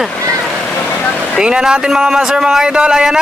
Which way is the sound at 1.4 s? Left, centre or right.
Centre.